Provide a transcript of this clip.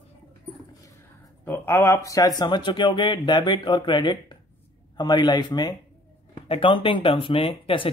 तो अब आप शायद समझ चुके होंगे डेबिट और क्रेडिट हमारी लाइफ में अकाउंटिंग टर्म्स में कैसे।